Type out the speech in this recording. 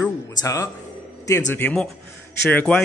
5层，电子屏幕是关。